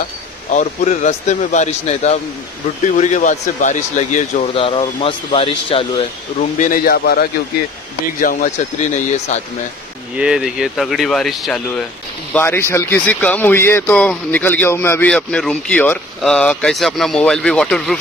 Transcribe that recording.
और पूरे रास्ते में बारिश नहीं था, बुट्टीबोरी के बाद से बारिश लगी है जोरदार और मस्त बारिश चालू है। रूम भी नहीं जा पा रहा क्योंकि भीग जाऊंगा, छतरी नहीं है साथ में। ये देखिए तगड़ी बारिश चालू है। बारिश हल्की सी कम हुई है तो निकल गया हूँ मैं अभी अपने रूम की ओर। कैसे अपना मोबाइल भी वाटरप्रूफ।